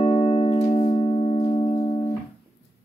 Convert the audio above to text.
(no speech)